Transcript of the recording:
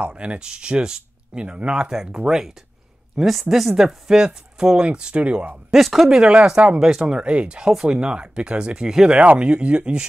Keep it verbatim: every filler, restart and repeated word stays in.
And it's just, you know, not that great. I mean, this, this is their fifth full-length studio album. This could be their last album based on their age. Hopefully not, because if you hear the album, you, you, you should.